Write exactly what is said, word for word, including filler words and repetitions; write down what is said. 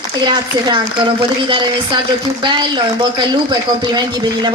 Grazie Franco, non potevi dare messaggio più bello, in bocca al lupo e complimenti per il lavoro.